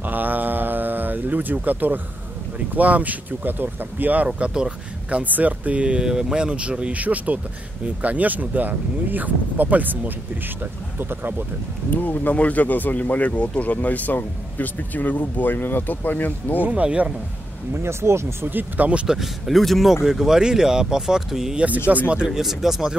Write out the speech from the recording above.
А люди, у которых рекламщики, у которых там пиар, у которых концерты, менеджеры, еще что-то, конечно, да, ну их по пальцам можно пересчитать, кто так работает. Ну, на мой взгляд, на самом деле, Молекула тоже одна из самых перспективных групп была именно на тот момент. Но... Ну, наверное. Мне сложно судить, потому что люди многое говорили, а по факту я всегда смотрел.